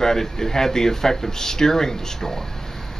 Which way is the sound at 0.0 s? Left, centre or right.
Centre.